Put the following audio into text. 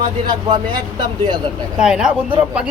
মাদি রাখবো আমি একদম 2000 টাকা। তাই না বন্ধুরা?